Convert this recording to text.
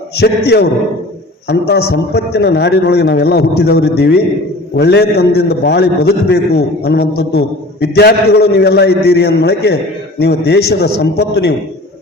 ಶಕ್ತಿಯವರು. ಅಂಥ ಸಂಪತ್ತಿನ ನಾಡಿನೊಳಗೆ ನಾವೆಲ್ಲ ಹುಟ್ಟಿದವರಿದ್ದೀವಿ. ಒಳ್ಳೆಯತನದಿಂದ ಬಾಳಿ ಬದುಕಬೇಕು ಅನ್ನುವಂಥದ್ದು. ವಿದ್ಯಾರ್ಥಿಗಳು ನೀವೆಲ್ಲ ಇದ್ದೀರಿ ಅಂದ ನೀವು ದೇಶದ ಸಂಪತ್ತು ನೀವು.